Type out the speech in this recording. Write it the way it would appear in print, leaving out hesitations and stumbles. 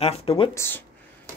afterwards.